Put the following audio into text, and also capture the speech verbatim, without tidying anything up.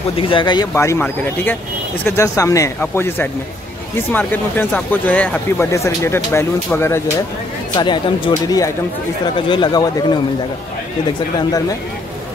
आपको दिख जाएगा ये बारी मार्केट है, ठीक है। इसके जस्ट सामने है अपोजिट साइड में। इस मार्केट में फ्रेंड्स आपको जो है हैप्पी बर्थडे से रिलेटेड बैलून्स वगैरह जो है सारे item, jewellery item इस तरह का जो है लगा हुआ देखने को मिल जाएगा। ये देख सकते हैं अंदर में।